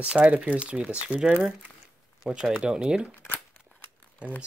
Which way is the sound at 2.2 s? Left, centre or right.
Centre.